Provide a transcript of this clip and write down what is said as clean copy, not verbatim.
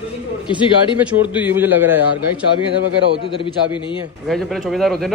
किसी गाड़ी में छोड़ दो ये मुझे लग रहा है यार। गाइस चाबी इधर वगैरह होती, इधर भी चाबी नहीं है। गाइस जब पहले चौकीदार होते हैं ना।